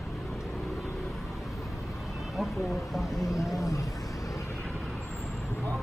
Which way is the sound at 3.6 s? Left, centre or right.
Left.